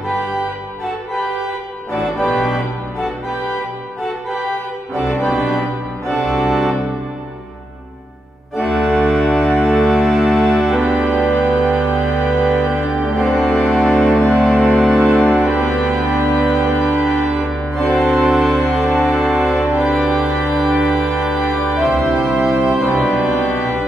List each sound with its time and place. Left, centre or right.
1.9 s music: centre
5.2 s music: centre
6.0 s organ: centre
8.5 s organ: centre
13.2 s music: centre
15.4 s music: centre
22.4 s music: right
22.8 s music: centre